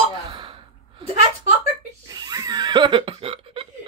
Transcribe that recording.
That's harsh.